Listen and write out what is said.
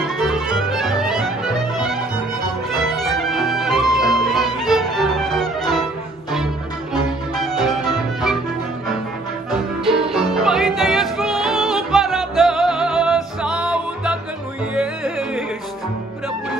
Păi de ești supărată sau dacă nu ești prea.